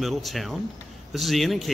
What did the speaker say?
Middletown. This is Ian and Kate.